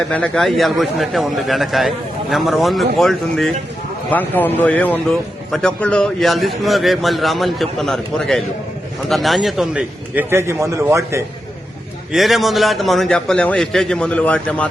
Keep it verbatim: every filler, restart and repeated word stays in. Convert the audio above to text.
బెండకాయ ఇవాళ వచ్చినట్టే ఉంది. బెండకాయ number one quality ఉంది. బంక ఉందో ఏముందో ప్రతి ఒక్కళ్ళు ఇవాళ తీసుకున్న రేపు మళ్ళీ రమ్మని చెప్తున్నారు. కూరగాయలు అంత నాణ్యత ఉంది. ఎస్టేజీ మందులు వాడితే, ఏరే మందులు వాడితే మనం చెప్పలేము. ఎస్టేజీ మందులు వాడితే మాత్రం.